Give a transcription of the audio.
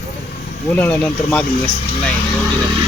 उन्हाळ्यानंतर मागणी नसते. नाही, एवढी नाही.